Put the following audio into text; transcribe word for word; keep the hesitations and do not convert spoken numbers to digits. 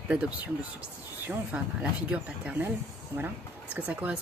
d'adoption de substitution, enfin à la figure paternelle, voilà. Est-ce que ça correspond?